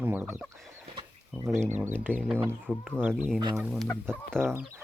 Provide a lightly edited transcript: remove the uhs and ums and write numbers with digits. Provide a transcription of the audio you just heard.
ಮಾಡ್ಬೋದು. ಅವುಗಳಿಗೆ ನೋಡಿ ಡೈಲಿ ಒಂದು ಫುಡ್ಡು ಆಗಿ ನಾವು ಒಂದು ಭತ್ತ.